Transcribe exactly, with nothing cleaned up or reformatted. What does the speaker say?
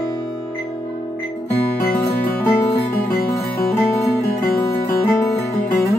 (no speech)